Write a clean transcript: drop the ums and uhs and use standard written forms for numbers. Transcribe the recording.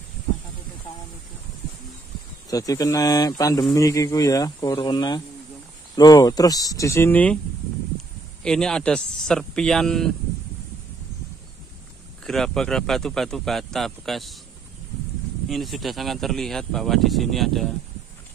Jadi kena pandemi iki ya, corona. Loh, terus di sini ini ada serpian gerabah-gerabah batu-batu bata bekas. Ini sudah sangat terlihat bahwa di sini ada.